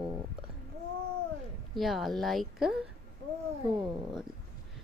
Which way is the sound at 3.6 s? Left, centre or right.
Centre.